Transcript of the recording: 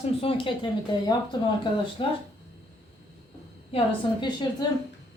Son ketemi de yaptım arkadaşlar. Yarısını pişirdim.